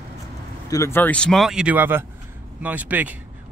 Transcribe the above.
Do look very smart. You do have a nice big